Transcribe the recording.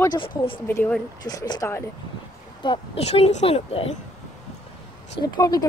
I just paused the video and just restarted it. But the train just went up there, so they're probably going.